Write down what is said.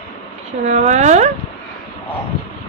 সোনামা।